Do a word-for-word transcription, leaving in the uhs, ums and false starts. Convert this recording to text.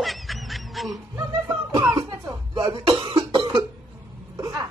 Na mefa nkɔ hospital. Dabi. Ah.